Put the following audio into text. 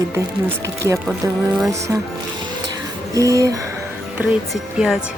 Наскільки я подивилася. І 35.